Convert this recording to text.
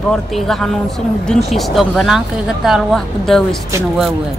Goorta iga xanuunsan huduntiis dhoon banaanka iga taal, wax ku daaweystana waa waay.